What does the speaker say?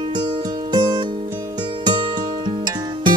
(no speech)